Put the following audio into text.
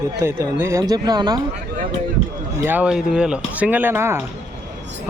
ఎత్తు అయితే ఉంది. ఏం చెప్పినావునా? 55,000. సింగలేనా?